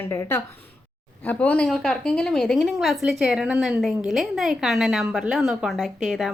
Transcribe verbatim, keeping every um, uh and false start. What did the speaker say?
കേട്ടോ. അപ്പോൾ നിങ്ങൾക്ക് ആർക്കെങ്കിലും ഏതെങ്കിലും ക്ലാസ്സിൽ ചേരണമെന്നുണ്ടെങ്കിൽ ഇതായി കാണുന്ന നമ്പറിൽ ഒന്ന് കോൺടാക്റ്റ് ചെയ്താൽ.